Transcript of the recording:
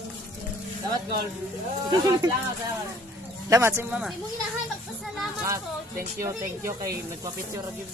Salamat, Gold. Salamat, salamat, salamat. Salamat sa mama. Imong inahan magpasalamat ko. Thank you kay nagpa-picture gyud.